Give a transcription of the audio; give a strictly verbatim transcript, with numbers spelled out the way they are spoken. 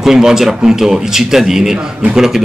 Coinvolgere appunto i cittadini in quello che